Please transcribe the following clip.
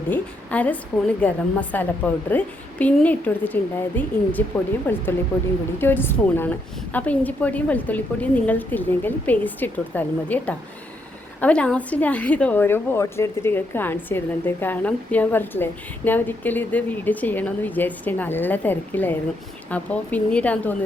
അര spoon garam masala powder, പിന്നെ ഇട്ട് കൊടുത്തിട്ടുണ്ടായത് ഇഞ്ചിപ്പൊടിയും വെളുത്തുള്ളി പൊടിയും കൂടിയിട്ട് ഒരു സ്പൂണാണ്. അപ്പോൾ ഇഞ്ചിപ്പൊടിയും വെളുത്തുള്ളിപ്പൊടിയും നിങ്ങൾ തില്ലെങ്കിൽ പേസ്റ്റ് ഇട്ട് കൊടുത്താലും മതി കേട്ടോ. അപ്പോൾ ലാസ്റ്റ് ഞാനിത് ഓരോ ബോട്ടിലെടുത്തിട്ട് നിങ്ങൾക്ക് കാണിച്ചു തരുന്നുണ്ട്. കാരണം ഞാൻ പറഞ്ഞില്ലേ, ഞാൻ ഒരിക്കലും ഇത് വീഡിയോ ചെയ്യണമെന്ന് വിചാരിച്ചിട്ട് നല്ല തിരക്കിലായിരുന്നു. അപ്പോൾ പിന്നീടാന്ന് തോന്നുന്നു.